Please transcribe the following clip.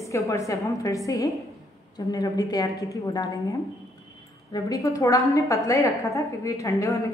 इसके ऊपर से अब हम फिर से ये जो हमने रबड़ी तैयार की थी वो डालेंगे हम। रबड़ी को थोड़ा हमने पतला ही रखा था क्योंकि ठंडे होने।